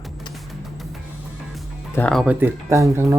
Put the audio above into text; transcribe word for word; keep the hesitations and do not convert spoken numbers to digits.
จะเอาไปติดตั้งข้างนอก